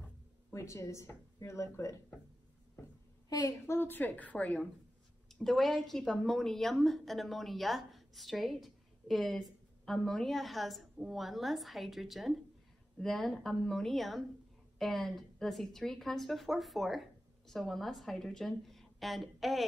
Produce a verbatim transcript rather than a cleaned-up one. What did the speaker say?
which is your liquid. Hey, little trick for you. The way I keep ammonium and ammonia straight is ammonia has one less hydrogen than ammonium, and let's see, three comes before four, so one less hydrogen, and A